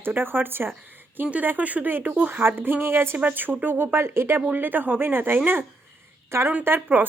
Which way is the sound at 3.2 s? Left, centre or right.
Right.